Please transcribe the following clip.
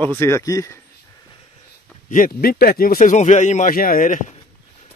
Para vocês aqui. Gente, bem pertinho vocês vão ver aí a imagem aérea.